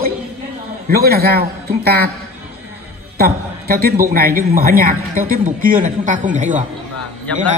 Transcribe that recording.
Lỗi là sao? Chúng ta tập theo tiết mục này nhưng mở nhạc theo tiết mục kia là chúng ta không nhảy được.